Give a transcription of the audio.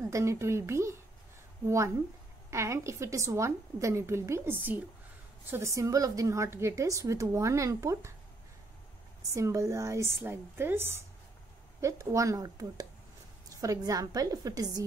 then it will be 1, and if it is 1, then it will be 0. So the symbol of the NOT gate is with one input, symbolized like this, with one output. For example, if it is 0,